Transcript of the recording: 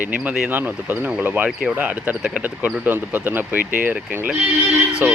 நிம்மதியை தான் வந்து பார்த்தீங்கன்னா உங்களை வாழ்க்கையோட அடுத்தடுத்த கட்டத்துக்கு கொண்டுட்டு வந்து பார்த்தீங்கன்னா போயிட்டே இருக்குங்களே. ஸோ.